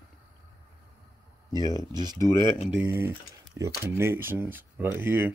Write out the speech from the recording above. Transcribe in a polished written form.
Yeah, just do that, and then your connections right here.